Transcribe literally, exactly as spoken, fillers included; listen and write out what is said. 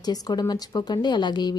చేసుకోవడం మర్చిపోకండి. అలాగే.